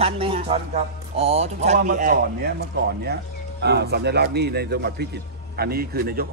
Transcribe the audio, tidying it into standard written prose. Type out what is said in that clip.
ชั้นไหมฮะ ทุกชั้นครับ อ๋อทุก เพราะว่าเมื่อ ชั้นมีแอร์ ก่อนเนี้ยสัญลักษณ์นี่ในจังหวัดพิจิตรอันนี้คือนายก